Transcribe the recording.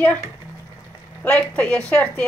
Like-ta iyo share-ta.